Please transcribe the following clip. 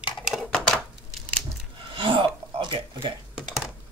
Oh, okay.